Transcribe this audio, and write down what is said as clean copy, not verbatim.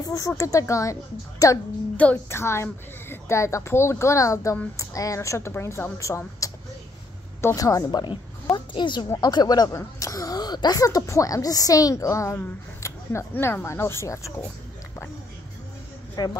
Never forget the gun, the time that I pulled the gun out of them and I shot the brains out. So don't tell anybody. What is wrong? Okay, whatever. That's not the point. I'm just saying, no, never mind. I'll see you at school. Bye. Okay, bye.